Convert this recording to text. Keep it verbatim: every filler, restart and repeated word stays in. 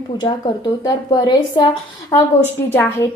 पूजा करतो तर बरेचशा गोष्टी ज्या आहेत.